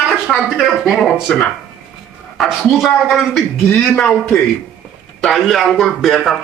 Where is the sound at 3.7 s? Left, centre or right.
Left.